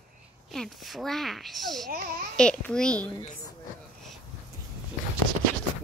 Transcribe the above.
And flash. Oh, yeah. It brings.